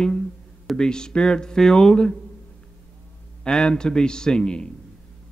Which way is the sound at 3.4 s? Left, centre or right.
Centre.